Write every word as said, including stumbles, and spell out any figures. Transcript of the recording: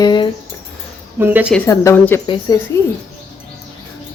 ముందే చేసేద్దామని చెప్పేసి.